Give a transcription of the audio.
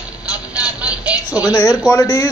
Abnormal air So when the air quality